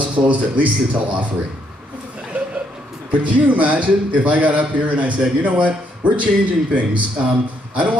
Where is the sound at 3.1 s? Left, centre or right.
Right.